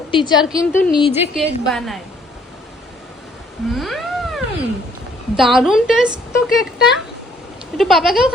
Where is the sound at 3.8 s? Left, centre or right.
Centre.